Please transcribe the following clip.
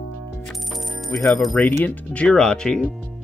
We have a Radiant Jirachi.